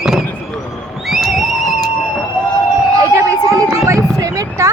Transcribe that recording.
এটা basically Dubai ফ্রেমেরটা।